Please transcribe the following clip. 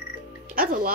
That's a lot.